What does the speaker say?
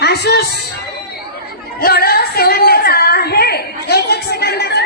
आशिष. तळ समोर आहे. एक एक सेकंदाचं.